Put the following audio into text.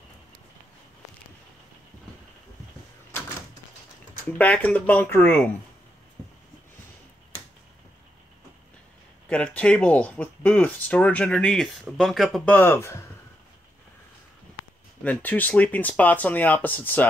Back in the bunk room. Got a table with booth, storage underneath, a bunk up above, and then two sleeping spots on the opposite side.